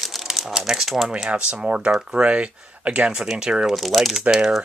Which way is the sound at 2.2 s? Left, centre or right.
Right.